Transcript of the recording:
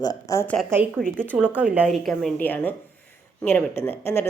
ആ കൈക്കുഴിക്ക് ചുളുക്കമില്ലാതിരിക്കാൻ വേണ്ടിയാണ് ഇങ്ങനെ വെട്ടുന്നത്. എന്നിട്ട്.